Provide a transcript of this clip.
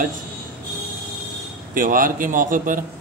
आज त्यौहार के मौके पर।